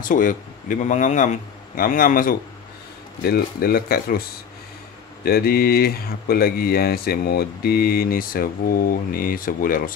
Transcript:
Masuk je. Dia memang ngam-ngam, ngam-ngam masuk. Dia lekat terus. Jadi apa lagi yang saya modi ni, servo ni, servo dah rosak.